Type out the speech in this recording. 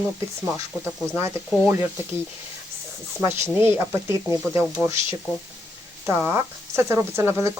Підсмажку таку, знаєте, колір такий смачний, апетитний буде в борщику. Так, все це робиться на великому.